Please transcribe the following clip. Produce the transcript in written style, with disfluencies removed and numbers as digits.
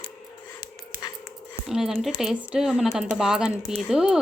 లేదంటే టేస్ట్ మనకు అంత బాగా అనిపించదు.